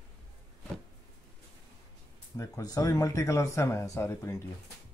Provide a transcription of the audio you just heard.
देखो जी, सभी multi colour से में है सारे प्रिंट ये।